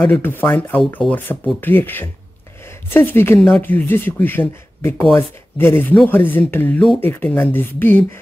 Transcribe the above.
Order to find out our support reaction. Since we cannot use this equation because there is no horizontal load acting on this beam,